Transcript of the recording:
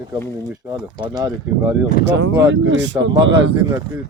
Никому не мешали, фонарики горел, кафе открыто, магазин открыт.